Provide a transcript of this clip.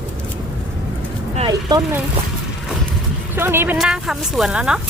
อีกต้นหนึ่ง ช่วงนี้เป็นหน้าทำสวนแล้วเนาะ